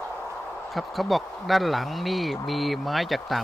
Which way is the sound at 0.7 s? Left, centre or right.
Centre.